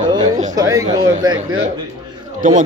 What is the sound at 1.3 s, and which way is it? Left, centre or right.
Speech, right.